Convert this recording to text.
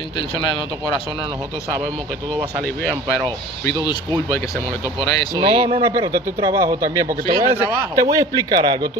Intenciones de nuestro corazón, nosotros sabemos que todo va a salir bien, pero pido disculpas que se molestó por eso. No, no, no, pero este es tu trabajo también, porque te voy a explicar algo. Tú